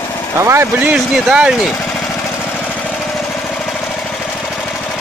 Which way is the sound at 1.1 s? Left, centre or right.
Centre.